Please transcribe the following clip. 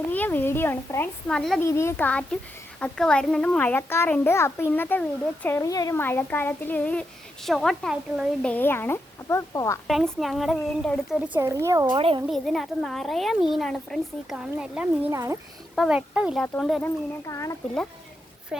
ചെറിയ വീഡിയോ ആണ് ഫ്രണ്ട്സ്. നല്ല രീതിയിൽ കാറ്റ് ഒക്കെ വരുന്നുണ്ട്, മഴക്കാറുണ്ട്. അപ്പോൾ ഇന്നത്തെ വീഡിയോ ചെറിയൊരു മഴക്കാലത്തിൽ ഒരു ഷോർട്ടായിട്ടുള്ളൊരു ഡേ ആണ്. അപ്പോൾ പോവാം ഫ്രണ്ട്സ്. ഞങ്ങളുടെ വീടിന്റെ അടുത്തൊരു ചെറിയ ഓടയുണ്ട്. ഇതിനകത്ത് നിറയെ മീനാണ് ഫ്രണ്ട്സ്. ഈ കാണുന്ന എല്ലാ മീനാണ്. ഇപ്പോൾ വെട്ടമില്ലാത്തതുകൊണ്ട് തന്നെ മീനെ കാണത്തില്ല.